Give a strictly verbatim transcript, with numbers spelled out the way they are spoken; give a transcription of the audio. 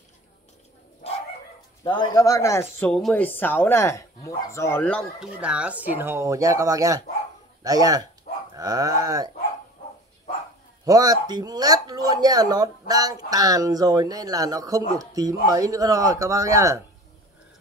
Đây các bác này, số mười sáu này, một giò long tu đá xin hồ nha các bác nha. Đây nha. Đấy. Hoa tím ngắt luôn nha, nó đang tàn rồi nên là nó không được tím mấy nữa rồi các bác nha.